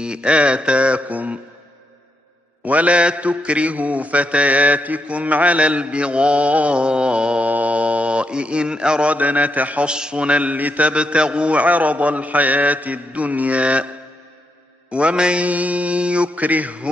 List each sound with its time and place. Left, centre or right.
0.0 s a sound: right
2.6 s a man's voice: right
7.5 s mantra: right
9.1 s a man's voice: right
9.8 s a man's voice: right
10.9 s a man's voice: right
14.9 s a sound: right
15.4 s a man's voice: right